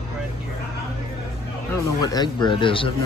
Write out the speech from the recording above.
I don't know what egg bread is. I've never